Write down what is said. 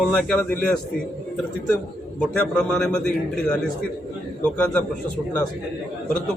टोलनाक्याला दिली असती तर तिथं मोठ्या प्रमाणामध्ये एंट्री झाली असती, लोकांचा प्रश्न सुटला असता. परंतु.